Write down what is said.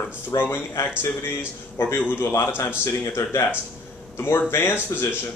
Throwing activities, or people who do a lot of time sitting at their desk. The more advanced position.